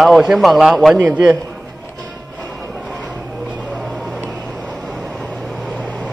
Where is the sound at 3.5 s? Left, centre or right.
Centre.